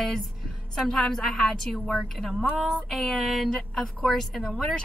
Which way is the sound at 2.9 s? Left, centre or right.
Centre.